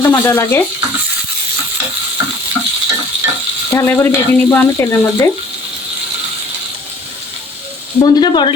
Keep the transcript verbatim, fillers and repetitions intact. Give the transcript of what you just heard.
মজা লাগে। হালকা করে ভেজে নিব আমি তেলের মধ্যে। বন্ধুরা, পটল।